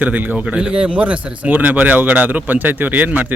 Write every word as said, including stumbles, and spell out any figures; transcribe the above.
ಇಲ್ಲಿಗೆ ಅವಘಡ? ಇಲ್ಲಿಗೆ ಮೂರನೇ ಸರಿ ಸರ್. ಮೂರನೇ ಬಾರಿ ಅವಘಡ ಆದರೂ ಪಂಚಾಯತಿಯವರು ಏನು ಮಾಡ್ತಿದ್ದಾರೆ?